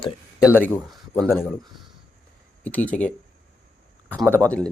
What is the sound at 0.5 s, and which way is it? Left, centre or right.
Speech, centre.